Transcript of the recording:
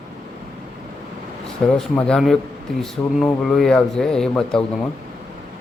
સરસ મજાનું એક ત્રિશુળનું પેલું એ આવશે, એ બતાવું તમને.